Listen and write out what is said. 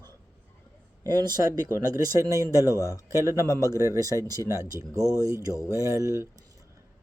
Ngayon sabi ko, nag-resign na yung dalawa, kailan naman magre-resign sina Jinggoy, Joel,